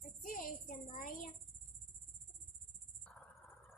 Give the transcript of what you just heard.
А це Майя.